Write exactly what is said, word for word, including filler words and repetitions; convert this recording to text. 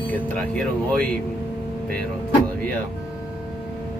Que trajeron hoy, pero todavía.